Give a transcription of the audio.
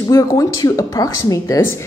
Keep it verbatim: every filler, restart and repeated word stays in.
We are going to approximate this.